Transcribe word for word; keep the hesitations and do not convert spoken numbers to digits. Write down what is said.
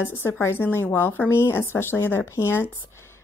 Surprisingly well for me, especially their pants.